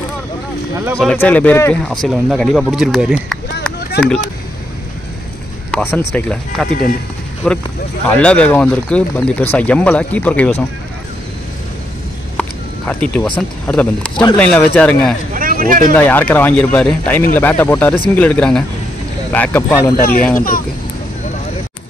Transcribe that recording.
So left சைடில் போயிருக்கு. Of சைடில் வந்தால் கண்டிப்பாக பிடிச்சிருப்பாரு. சிங்கிள். வசந்த் ஸ்ட்ரைக்கில் கார்த்திட்டு வந்து ஒரு நல்ல வேகம் வந்திருக்கு. பந்து பெருசாக எம்பலை, கீப்பர் கைவசம். கார்த்தி டு வசந்த். அடுத்த பந்து ஸ்டம்ப் லைனில் வச்சாருங்க. ஓட்டு இருந்தால் யாருக்கரை வாங்கியிருப்பார். டைமிங்கில் பேட்டை போட்டார். சிங்கிள் எடுக்கிறாங்க. பேக்கப் ஆள் வந்துட்டார் இல்லையான்னு இருக்கு.